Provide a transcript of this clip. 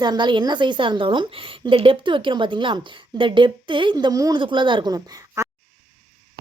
இருந்தாலும் என்ன சைஸாக இருந்தாலும் இந்த டெப்த்து வைக்கிறோம் பார்த்தீங்களா, இந்த டெப்த்து இந்த மூணுதுக்குள்ளே தான் இருக்கணும்.